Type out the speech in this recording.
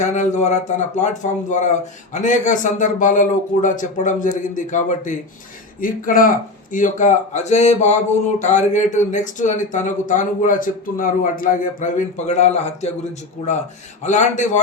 Channel ద్వారా, తన platform ద్వారా అనేక సందర్భాలలో కూడా చెప్పడం జరిగింది. కాబట్టి ఇక్కడ ఈ యొక్క అజయ్ బాబును టార్గెట్ నెక్స్ట్ అని తనకు తాను కూడా చెప్తున్నారు. అట్లాగే ప్రవీణ్ పగడాల హత్య గురించి కూడా అలాంటి.